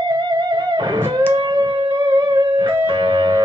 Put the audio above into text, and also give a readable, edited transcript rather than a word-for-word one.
(no speech)